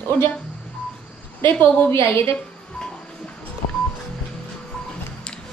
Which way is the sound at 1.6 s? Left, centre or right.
Left.